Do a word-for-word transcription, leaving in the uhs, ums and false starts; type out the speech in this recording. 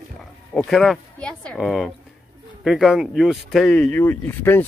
오케라? Yes, sir. 어. 그러니까 you stay, you expensive.